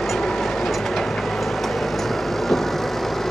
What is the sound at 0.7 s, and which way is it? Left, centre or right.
Vehicle, centre.